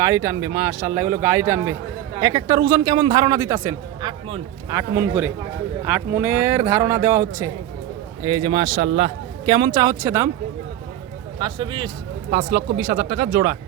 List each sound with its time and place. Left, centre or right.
0.0 s a man's voice: centre
11.3 s a man's voice: right
12.3 s speech: right